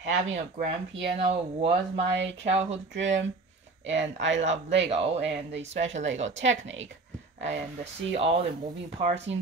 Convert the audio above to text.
Having a grand piano was my childhood dream, and I love Lego and especially Lego Technic, and see all the moving parts in.